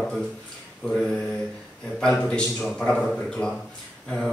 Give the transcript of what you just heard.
ஒரு பால்பிட்டேஷன் சொல்லுவாங்க, படபடப்பு இருக்கலாம்.